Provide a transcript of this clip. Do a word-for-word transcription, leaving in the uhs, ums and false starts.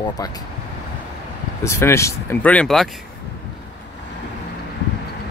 Sportback is finished in brilliant black.